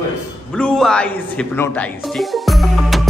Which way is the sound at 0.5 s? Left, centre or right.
Centre.